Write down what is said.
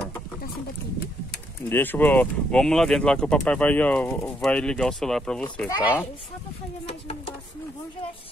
Tá sem bateria? Deixa eu... Vamos lá dentro lá que o papai vai ligar o celular pra você, tá? Peraí, só pra fazer mais um negócio. Não vamos jogar esse.